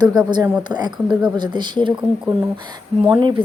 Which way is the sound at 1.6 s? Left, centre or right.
Centre.